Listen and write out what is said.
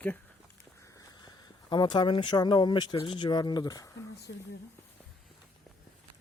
Ki. Ama tahminim şu anda 15 derece civarındadır. Hemen söylüyorum.